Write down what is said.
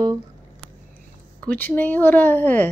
कुछ नहीं हो रहा है।